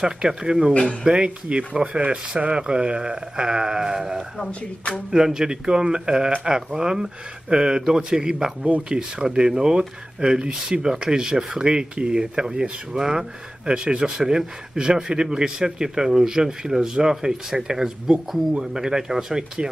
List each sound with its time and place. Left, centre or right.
0.0 s speech: centre
4.5 s speech: left
5.1 s a man's voice: centre
14.1 s a man's voice: centre